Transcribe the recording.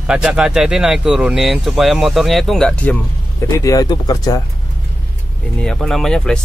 Kaca-kaca itu naik turunin supaya motornya itu nggak diem. Jadi dia itu bekerja. Ini apa namanya, flash.